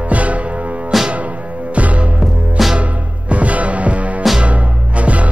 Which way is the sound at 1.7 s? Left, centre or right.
Right.